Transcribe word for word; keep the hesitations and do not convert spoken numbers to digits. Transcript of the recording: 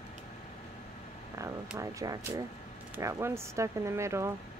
I love Hijacker. Got one stuck in the middle.